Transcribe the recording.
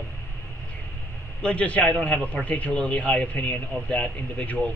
Let's just say I don't have a particularly high opinion of that individual.